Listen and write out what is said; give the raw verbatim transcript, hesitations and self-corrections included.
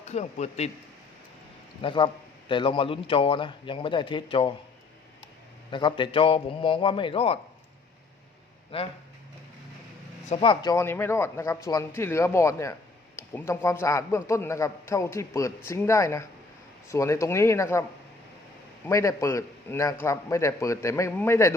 เครื่องเปิดติด นะครับ แต่เรามาลุ้นจอนะ ยังไม่ได้ test จอ นะครับ แต่จอผมมองว่าไม่รอด นะ สภาพจอนี่ไม่รอดนะครับ ส่วนที่เหลือบอร์ดเนี่ย ผมทำความสะอาดเบื้องต้นนะครับ เท่าที่เปิดซิงค์ได้นะ ส่วนในตรงนี้นะครับ ไม่ได้เปิดนะครับ ไม่ได้เปิดแต่ไม่ไม่ได้ดู